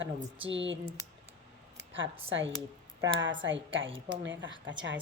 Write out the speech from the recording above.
นมจีน ผัดใส่ปลาใส่ไก่พวกนี้ค่ะกระชาย